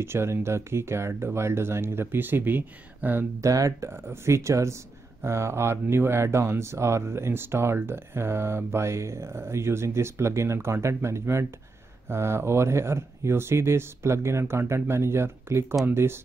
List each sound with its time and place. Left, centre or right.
0.0 s speech: right
3.3 s speech: right
3.9 s speech: right